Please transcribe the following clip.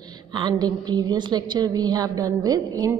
And in previous lecture we have done with.